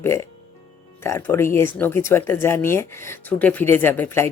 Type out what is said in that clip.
তারপরে yes no কিছু একটা জানিয়ে ছুটে ফিরে যাবে ফ্লাইট।